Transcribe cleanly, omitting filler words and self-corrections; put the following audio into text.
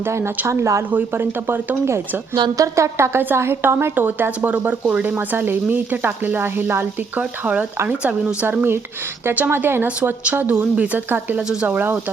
आहे ना छान लाल होईपर्यंत परतवून घ्यायचं. नंतर त्यात टाकायचं आहे टोमॅटो, त्याचबरोबर कोरडे मसाले. मी इथे टाकलेलं आहे लाल तिखट, हळद आणि चवीनुसार मीठ. त्याच्यामध्ये आहे ना स्वच्छ धुवून भिजत घातलेला जो जवळा होता.